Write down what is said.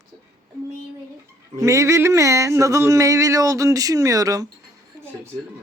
Meyveli. Meyveli mi? Noodle'ın meyveli olduğunu düşünmüyorum. Sebzeli mi?